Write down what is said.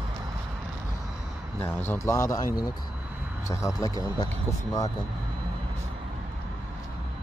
Nou, hij is aan het laden eindelijk. Zij gaat lekker een bakje koffie maken.